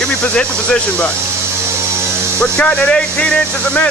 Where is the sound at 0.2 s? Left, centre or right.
Left.